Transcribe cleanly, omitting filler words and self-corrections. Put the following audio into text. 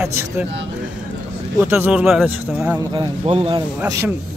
Chiqdi. O'ta zo'rlari chiqdi. Mana buni qarang, bolalari вообще.